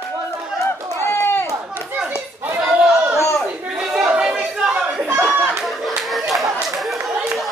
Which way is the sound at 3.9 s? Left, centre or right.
Centre.